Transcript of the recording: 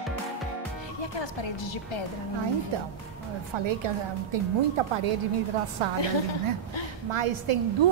E aquelas paredes de pedra? Ah, então, eu falei que tem muita parede vidraçada ali, né? Mas tem duas.